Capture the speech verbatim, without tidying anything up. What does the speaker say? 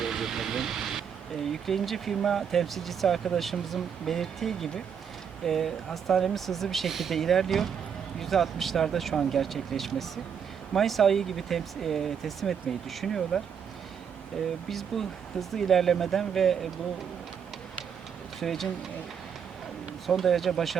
E, Yüklenici firma temsilcisi arkadaşımızın belirttiği gibi e, hastanemiz hızlı bir şekilde ilerliyor. yüzde altmışlarda şu an gerçekleşmesi. Mayıs ayı gibi tems- e, teslim etmeyi düşünüyorlar. E, biz bu hızlı ilerlemeden ve bu sürecin e, son derece başarılı